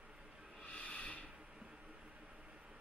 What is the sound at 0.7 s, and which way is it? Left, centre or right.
Snort, left.